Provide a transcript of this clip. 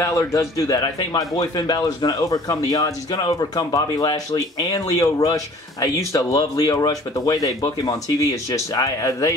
Balor does do that. I think my boy Finn Balor is going to overcome the odds. He's going to overcome Bobby Lashley and Lio Rush. I used to love Lio Rush, but the way they book him on TV is just,